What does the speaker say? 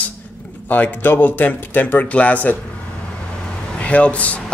Like double tempered glass that helps.